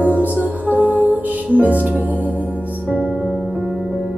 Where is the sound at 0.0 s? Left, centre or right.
Right.